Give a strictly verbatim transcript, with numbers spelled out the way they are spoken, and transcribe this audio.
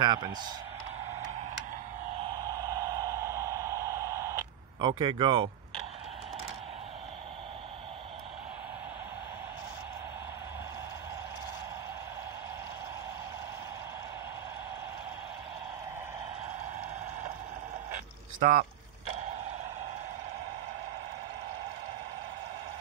Happens. Okay, go. Stop.